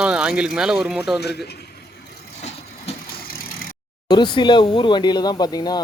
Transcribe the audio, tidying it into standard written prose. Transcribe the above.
ஆங்கிலுக்கு மேலே ஒரு மூட்டை வந்திருக்கு. ஒரு சில ஊர் வண்டியில் தான் பார்த்தீங்கன்னா.